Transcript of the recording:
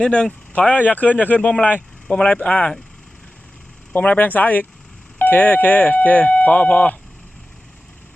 นิดนึงถอยอย่าคืนอย่าคืนพวงมาลัยพวงมาลัย พวงมาลัยไปทางซ้ายอีก เคเคเคพอพอ